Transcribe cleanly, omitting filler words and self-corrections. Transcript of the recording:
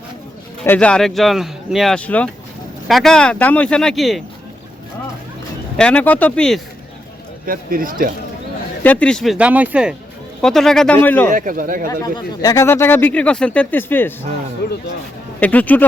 এই যে আরেকজন নিয়ে আসলো। কাকা, দাম হয়েছে নাকি? এখানে কত পিস? 33টা। 33 পিস দাম হয়েছে। কত টাকা দাম হইলো? 1000, 1000। 1000 টাকা বিক্রি করছেন 33 পিস। একটু ছোট।